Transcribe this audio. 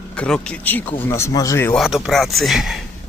Krokiecików nasmażyła do pracy.